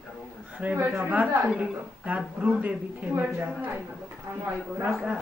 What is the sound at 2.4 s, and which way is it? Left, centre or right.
A woman's voice, right.